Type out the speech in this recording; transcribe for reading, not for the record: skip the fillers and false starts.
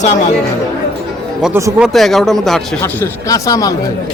কাঁচা মাল ভাই। গত শুক্রবার তো 11টার মধ্যে হাট শেষ ছিল। হাট শেষ, কাঁচা মাল ভাই।